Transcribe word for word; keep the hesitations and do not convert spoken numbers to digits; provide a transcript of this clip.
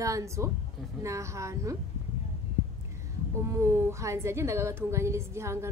Inganzo ni ahantu umuhanzi yagendaga agatunganyiriza igihangano.